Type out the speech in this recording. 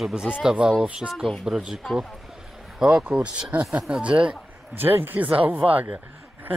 Żeby zostawało wszystko w brodziku. O kurczę, dzięki za uwagę.